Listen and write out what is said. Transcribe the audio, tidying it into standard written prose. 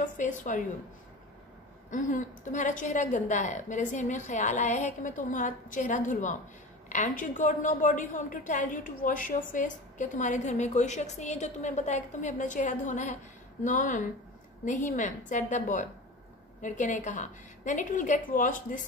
Face for you. तुम्हारा चेहरा गंदा है, मेरे जहन में ख्याल आया है कि मैं तुम्हारा चेहरा धुलवाऊँ। Ain't you got nobody home to tell you to wash your face? क्या तुम्हारे घर में कोई शख्स नहीं है जो तुम्हें बताए कि तुम्हें अपना चेहरा धोना है? No ma'am, नहीं ma'am, said the boy, लड़के ने कहा। Then it will get washed this।